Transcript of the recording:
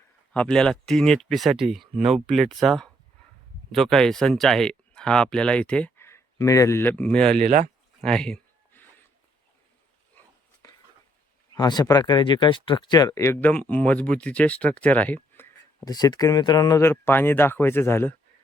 आपल्याला 3 HPसाठी 9 प्लेटचा जो काही संच आहे हा आपल्याला इथे मिळालेला आहे. अशा प्रकारे जे काही स्ट्रक्चर एकदम मजबूतीचे स्ट्रक्चर आहे. आता शेतकरी मित्रांनो, जर पाणी दाखवायचं झालं.